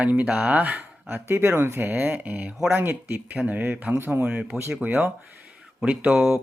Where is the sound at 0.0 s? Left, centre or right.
Right.